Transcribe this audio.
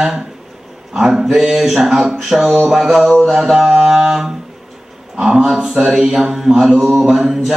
अद्वेष अक्षोभगौदता अमत्सर्यम् अलोभञ्च।